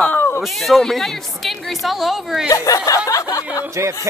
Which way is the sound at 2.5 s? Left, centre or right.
Left.